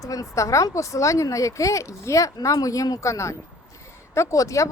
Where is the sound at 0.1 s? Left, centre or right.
Left.